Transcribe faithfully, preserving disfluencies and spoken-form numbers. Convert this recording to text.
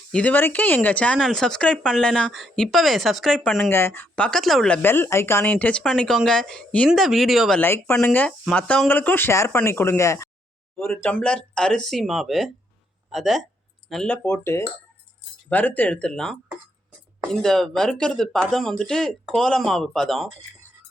இது வரைக்கும் எங்கள் சேனல் சப்ஸ்கிரைப் பண்ணலைன்னா இப்போவே சப்ஸ்கிரைப் பண்ணுங்கள். பக்கத்தில் உள்ள பெல் ஐக்கானையும் டச் பண்ணிக்கோங்க. இந்த வீடியோவை லைக் பண்ணுங்கள், மற்றவங்களுக்கும் ஷேர் பண்ணி கொடுங்க. ஒரு டம்ளர் அரிசி மாவு, அதை நல்லா போட்டு வறுத்து எடுத்துடலாம். இந்த வறுக்கிறது பதம் வந்துட்டு கோல மாவு பதம்.